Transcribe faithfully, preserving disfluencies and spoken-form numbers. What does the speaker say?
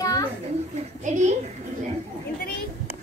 Ready? In three.